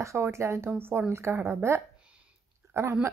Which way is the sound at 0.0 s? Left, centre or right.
Right.